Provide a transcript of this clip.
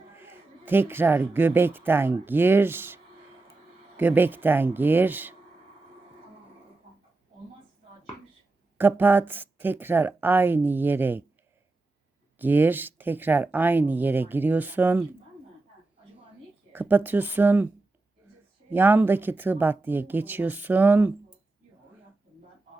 Tekrar göbekten gir. Göbekten gir. Kapat. Tekrar aynı yere gir. Tekrar aynı yere giriyorsun. Kapatıyorsun. Yandaki tığ battıya geçiyorsun.